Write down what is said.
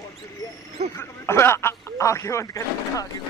आंखें बंद कर, आंखें।